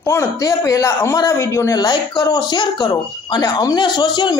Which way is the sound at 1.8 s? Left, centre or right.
Left.